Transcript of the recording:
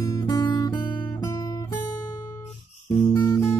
(no speech)